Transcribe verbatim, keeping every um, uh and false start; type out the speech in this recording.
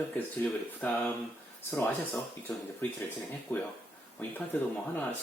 그래서 진료비를 부담스러워 하셔서 이쪽 이제 브릿지를 진행했고요. 뭐 임플란트도 뭐 하나.